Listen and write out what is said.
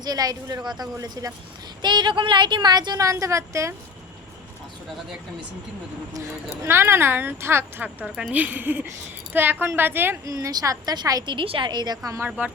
যে লাইটগুলোর কথা বলেছিলাম, তো এইরকম লাইটই মায়ের জন্য আনতে পারতে। 500 টাকা দিয়ে একটা মেশিন কিনবে, দুটো লাইট জ্বালাবে। না না না, থাক থাক, দরকার নেই। তো এখন বাজে 7:37। আর এই দেখো আমার বর।